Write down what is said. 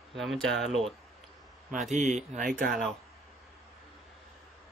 แล้วมันจะโหลด มาที่นาฬิกาเรา